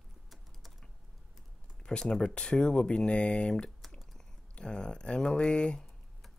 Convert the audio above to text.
Person number 2 will be named Emily.